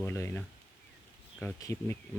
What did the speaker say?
เลยเนาะ ก็คลิปไม่